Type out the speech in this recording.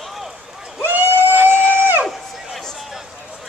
Woo!